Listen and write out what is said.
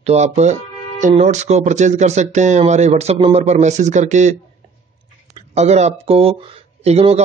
तो आप इन नोट्स को परचेज कर सकते हैं हमारे व्हाट्सएप नंबर पर मैसेज करके। अगर आपको इग्नू का।